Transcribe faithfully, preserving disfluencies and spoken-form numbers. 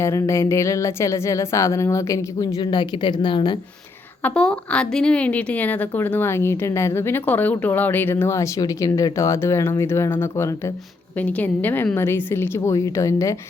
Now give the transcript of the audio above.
എന്റെ കയ്യിലുള്ള ചില ചില സാധനങ്ങളൊക്കെ എനിക്ക് കുഞ്ചു ഉണ്ടാക്കി തരുന്നതാണ്. അപ്പോൾ അതിന് വേണ്ടിയിട്ട് ഞാനതൊക്കെ ഇവിടുന്ന് വാങ്ങിയിട്ടുണ്ടായിരുന്നു. പിന്നെ കുറേ കുട്ടികൾ അവിടെ ഇരുന്ന് വാശി പിടിക്കുന്നുണ്ട് കേട്ടോ, അത് വേണം ഇത് വേണം എന്നൊക്കെ പറഞ്ഞിട്ട്. അപ്പോൾ എനിക്ക് എന്റെ മെമ്മറീസിലേക്ക് പോയി കേട്ടോ. എന്റെ.